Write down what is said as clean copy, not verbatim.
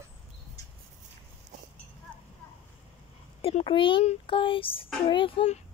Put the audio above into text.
Them green guys, three of them.